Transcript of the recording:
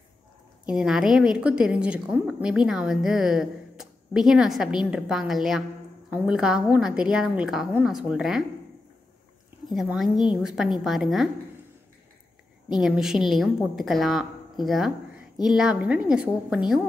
இது நிறைய பேருக்கும் தெரிஞ்சிருக்கும். மேபி நான் வந்து பிகினர்ஸ் அப்படின்னு இருப்பாங்க இல்லையா, அவங்களுக்காகவும் நான் தெரியாதவங்களுக்காகவும் நான் சொல்கிறேன். இதை வாங்கி யூஸ் பண்ணி பாருங்கள். நீங்கள் மிஷின்லேயும் போட்டுக்கலாம் இதை, இல்லை அப்படின்னா நீங்கள் சோக் பண்ணியும்.